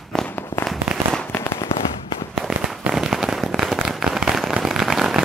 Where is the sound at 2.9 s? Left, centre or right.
Centre.